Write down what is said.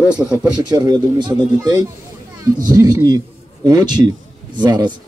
Дорослих, а в першу чергу я дивлюся на дітей. Їхні очі зараз.